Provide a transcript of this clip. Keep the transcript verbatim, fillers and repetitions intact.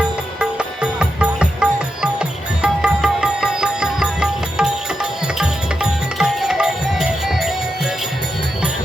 (no speech)